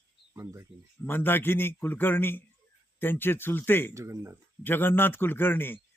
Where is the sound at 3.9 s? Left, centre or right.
Right.